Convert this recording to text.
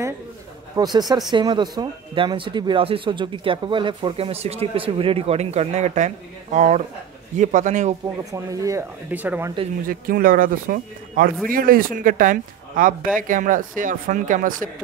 Processor same है दोस्तों, Dimensity 8200, जो कि कैपेबल है 4K में 60 FPS video recording करने का टाइम। और ये पता नहीं ओप्पो के फ़ोन में ये डिसएडवांटेज मुझे क्यों लग रहा है दोस्तों। और वीडियो रेजोल्यूशन के टाइम आप बैक कैमरा से और फ्रंट कैमरा से।